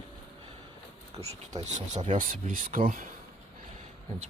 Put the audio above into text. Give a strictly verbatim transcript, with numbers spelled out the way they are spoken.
Tylko że tutaj są zawiasy blisko, więc